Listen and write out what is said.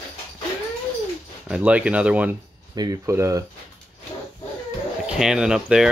I'd like another one. Maybe put a cannon up there.